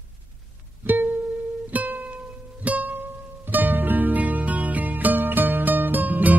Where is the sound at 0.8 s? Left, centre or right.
Right.